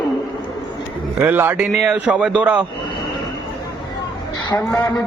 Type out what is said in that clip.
লাঠি নিয়ে সবাই দৌড়াও। সম্মানিত।